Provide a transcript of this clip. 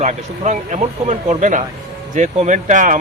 লাগে। সুতরাং এমন কমেন্ট করবে না যে কমেন্টটা।